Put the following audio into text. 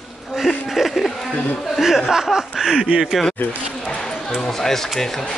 Hier, Kevin. We hebben ons ijs gekregen.